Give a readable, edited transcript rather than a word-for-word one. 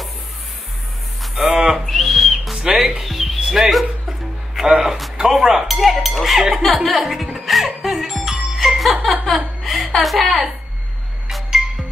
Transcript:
Snake? Snake. Cobra. Yes. Okay. A pass.